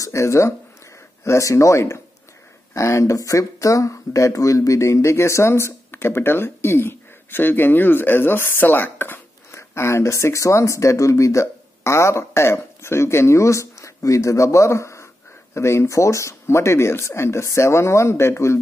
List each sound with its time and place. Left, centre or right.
0.0 s speech: left